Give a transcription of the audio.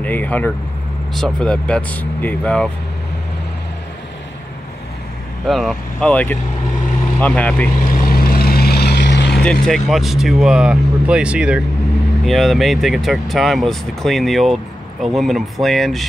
800 something for that Betz gate valve. I don't know. I like it. I'm happy. Didn't take much to replace either. You know, the main thing it took time was to clean the old aluminum flange.